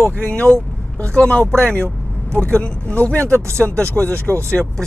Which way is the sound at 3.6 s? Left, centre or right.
Left.